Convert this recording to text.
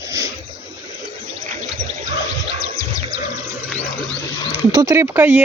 Тут рибка є.